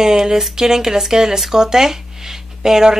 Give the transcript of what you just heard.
Les quieren que les quede el escote, pero